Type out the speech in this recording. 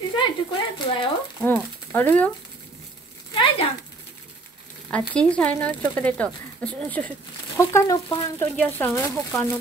小さいチョコレートだよ。うん、あるよ。ないじゃん。あ、小さいのチョコレート。他のパンと屋さんは他の。